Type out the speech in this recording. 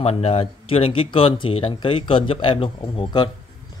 Mình chưa đăng ký kênh thì đăng ký kênh giúp em luôn, ủng hộ kênh.